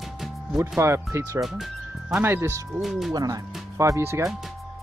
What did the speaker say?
Woodfire pizza oven. I made this, ooh, I don't know, 5 years ago.